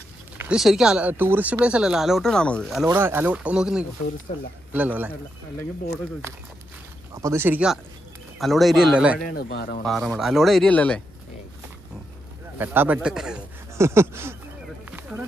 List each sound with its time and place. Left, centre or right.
0.4 s speech: centre
7.2 s speech: centre
9.3 s speech: left
9.8 s speech: centre
12.5 s speech: centre
14.9 s a sound: centre